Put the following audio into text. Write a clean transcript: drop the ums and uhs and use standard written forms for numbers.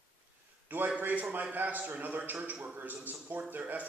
Do I pray for my pastor and other church workers and support their efforts?